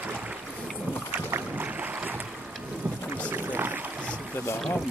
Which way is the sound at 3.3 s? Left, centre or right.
Right.